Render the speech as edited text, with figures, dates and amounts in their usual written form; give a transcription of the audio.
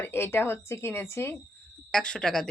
এটা হচ্ছে কিনেছি 100 টাকা দিয়ে।